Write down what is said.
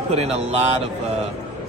Put in a lot of